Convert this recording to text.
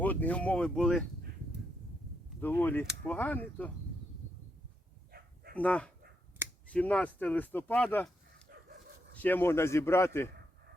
Погодні умови були доволі погані, то на 17 листопада ще можна зібрати.